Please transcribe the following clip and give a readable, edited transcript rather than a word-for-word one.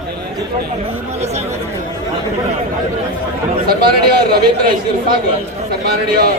सन्माननीय रवींद्र क्षीरसागर, सन्माननीय.